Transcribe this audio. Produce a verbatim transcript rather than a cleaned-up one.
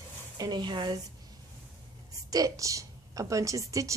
And it has Stitch, a bunch of Stitches.